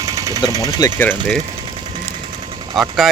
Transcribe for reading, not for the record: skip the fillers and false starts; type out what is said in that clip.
ఇద్దరు మనుషులు ఎక్కారండి. అక్క.